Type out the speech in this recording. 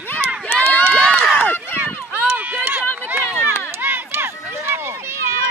Yes! Oh, good job, McKenna!